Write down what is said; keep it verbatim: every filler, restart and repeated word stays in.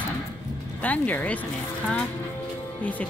Some thunder, isn't it, huh? He's a